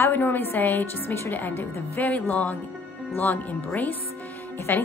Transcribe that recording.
I would normally say just make sure to end it with a very long, long embrace. If anything.